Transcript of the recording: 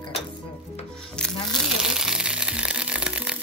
Нагрелась.